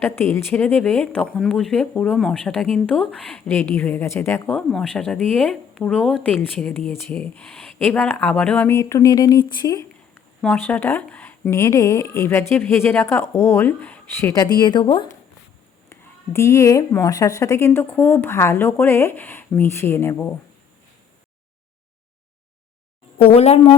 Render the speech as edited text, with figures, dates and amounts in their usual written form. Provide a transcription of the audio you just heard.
তেল ছেড়ে দেবে, তখন বুঝবে পুরো মশলাটা কিন্তু রেডি হয়ে গেছে। দেখো মশলাটা দিয়ে পুরো তেল ছেড়ে দিয়েছে। এবার আবারও আমি একটু নেড়ে নিচ্ছি মশলাটা। নেড়ে এবার যে ভেজে রাখা ওল সেটা দিয়ে দেবো। দিয়ে মশলার সাথে কিন্তু খুব ভালো করে মিশিয়ে নেব। ওল আর।